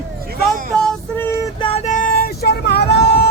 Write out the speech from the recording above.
Sant Shri Dnyaneshwar Maharaj.